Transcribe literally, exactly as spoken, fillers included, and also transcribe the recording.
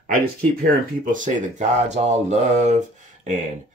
I just keep hearing people say that God's all love and